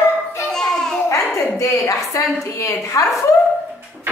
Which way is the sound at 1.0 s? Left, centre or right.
Left.